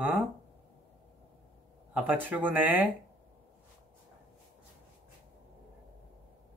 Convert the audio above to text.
어? 아빠 출근해.